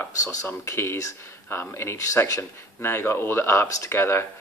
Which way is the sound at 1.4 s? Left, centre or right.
Left.